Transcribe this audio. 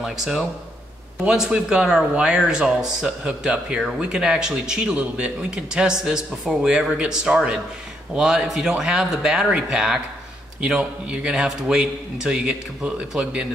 Like so. Once we've got our wires all hooked up here, we can actually cheat a little bit and we can test this before we ever get started. If you don't have the battery pack, you're gonna have to wait until you get completely plugged into.